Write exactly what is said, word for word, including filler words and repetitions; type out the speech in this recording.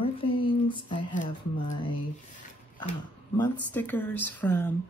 More things. I have my uh, month stickers from